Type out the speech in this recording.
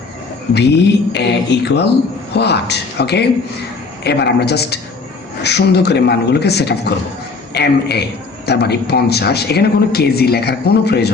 VA equal what? Okay, এবার আমরা just সুন্দর করে মানগুলোকে সেট আপ করবো। MA তার মানে 50, এখানে কোনো কেজি লেখার কোনো প্রয়োজন।